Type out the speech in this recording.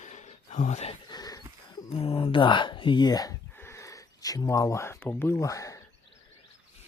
От. Ну, да, є. Чимало побило.